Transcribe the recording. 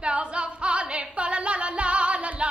Bells of holly, fa la la la la la la.